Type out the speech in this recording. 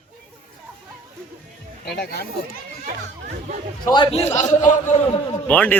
সবাই প্লিজ আসন গ্রহণ করুন। বন্ড।